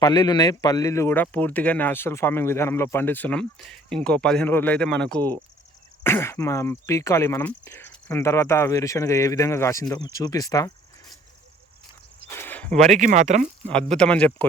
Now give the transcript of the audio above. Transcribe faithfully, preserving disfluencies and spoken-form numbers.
పల్లీలు ఉన్నాయి. పల్లీలు కూడా పూర్తిగా న్యాచురల్ ఫార్మింగ్ విధానంలో పండిస్తున్నాం. ఇంకో పదిహేను రోజులు అయితే మనకు పీకాలి మనం. దాని తర్వాత వేరుశనగ ఏ విధంగా కాసిందో చూపిస్తా. వరికి మాత్రం అద్భుతం అని చెప్పుకోవచ్చు.